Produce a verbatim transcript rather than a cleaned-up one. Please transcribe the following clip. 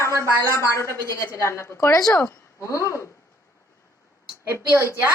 আমার বেলা বারোটা বেজে গেছে রান্না করতে। করেছো? হুম, হেব্বি হয়েছে।